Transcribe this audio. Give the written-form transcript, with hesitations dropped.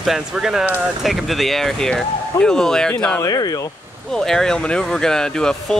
Spence, we're going to take him to the air here. Get a little air time. All aerial. A little aerial maneuver. We're going to do a full